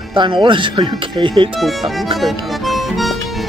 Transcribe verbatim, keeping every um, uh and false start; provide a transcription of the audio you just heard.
但係我咧就要企喺度等佢。